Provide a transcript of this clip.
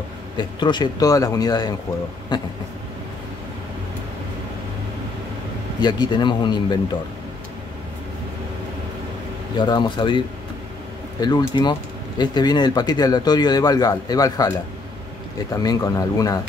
Destruye todas las unidades en juego. Y aquí tenemos un inventor. Y ahora vamos a abrir el último. Este viene del paquete aleatorio de Valhalla. Es también con alguna.